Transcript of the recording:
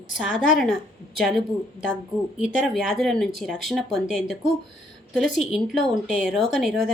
సాధారణ జలుబు, దగ్గు, ఇతర వ్యాధుల నుంచి రక్షణ పొందేందుకు తులసి ఇంట్లో ఉంటే రోగనిరోధక.